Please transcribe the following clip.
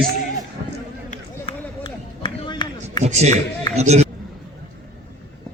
പക്ഷേ അതൊരു.